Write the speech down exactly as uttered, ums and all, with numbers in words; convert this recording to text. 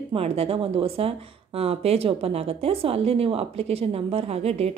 ಮಾಡಿದಾಗ ಒಂದು ಹೊಸ ಪೇಜ್ ಓಪನ್ ಆಗುತ್ತೆ. ಸೊ ಅಲ್ಲಿ ನೀವು ಅಪ್ಲಿಕೇಶನ್ ನಂಬರ್ ಹಾಗೆ ಡೇಟ್.